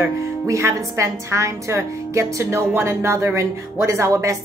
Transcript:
We haven't spent time to get to know one another and what is our best.